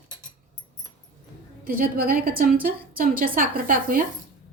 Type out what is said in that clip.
त्याच्यात बघा एका चमचा साखर टाकूया.